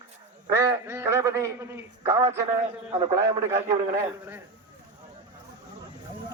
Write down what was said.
கணபதி காமாட்சியனே, அந்த குழாயை மட்டும் கழட்டி விடுங்கண்ணே.